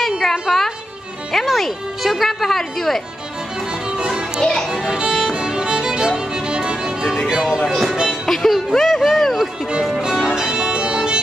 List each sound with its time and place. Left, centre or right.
0.2 s a woman's voice: centre
3.9 s music: centre
4.4 s a child's voice: centre
4.6 s music: centre
7.4 s music: centre
8.3 s speech: centre
8.7 s a sound: centre
10.3 s music: centre